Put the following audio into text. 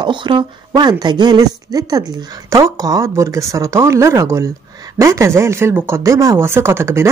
أخرى وأنت جالس للتدليك. توقعات برج السرطان للرجل: ما تزال في المقدمة وثقتك بنفسك.